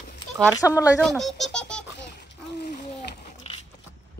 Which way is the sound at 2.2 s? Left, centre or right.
Left.